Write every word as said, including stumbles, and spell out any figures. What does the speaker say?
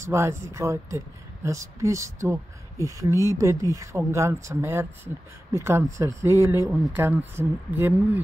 Weiß ich heute, das bist du. Ich liebe dich von ganzem Herzen, mit ganzer Seele und ganzem Gemüt.